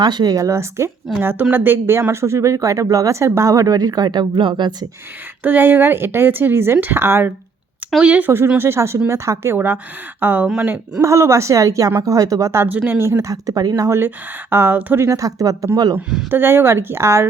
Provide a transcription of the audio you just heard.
মাস হয়ে গেল আজকে। তোমরা দেখবে আমার শ্বশুরবাড়ির কয়টা ব্লগ আছে আর বাবার বাড়ির কয়টা ব্লগ আছে। তো যাই হোক, আর এটাই হচ্ছে রিজেন্ট। আর ওই যে শ্বশুরমশাই শাশুড়িমা থাকে, ওরা মানে ভালোবাসে আর কি আমাকে হয়তো বা, তার জন্য আমি এখানে থাকতে পারি, না হলে থোড়ি না থাকতে পারতাম বলো। তো যাই হোক আর কি। আর।